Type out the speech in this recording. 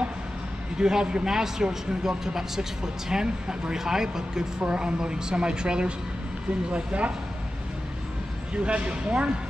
You do have your master, which is going to go up to about 6'10", not very high, but good for unloading semi-trailers, things like that. You do have your horn.